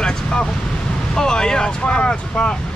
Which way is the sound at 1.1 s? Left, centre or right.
Centre.